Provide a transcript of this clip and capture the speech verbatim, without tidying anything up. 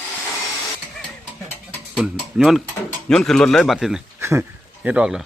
พุ่นโยนโยนขึ้นรถเลยบัดทีนี้ เฮ็ดออกแล้ว